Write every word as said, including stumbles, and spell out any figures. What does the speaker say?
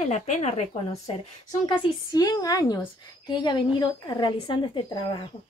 La pena reconocer. Son casi cien años que ella ha venido realizando este trabajo.